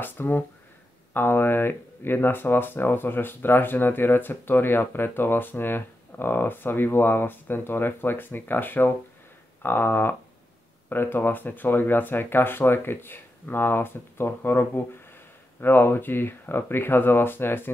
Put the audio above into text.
Astmu, ale jedná sa vlastne o to, že sú dráždené tie receptory a preto vlastne sa vyvolá vlastne tento reflexný kašel a preto vlastne človek viacej aj kašle, keď má vlastne túto chorobu. Veľa ľudí prichádza vlastne aj s tým.